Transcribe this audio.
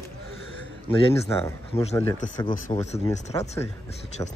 Но я не знаю, нужно ли это согласовывать с администрацией, если честно.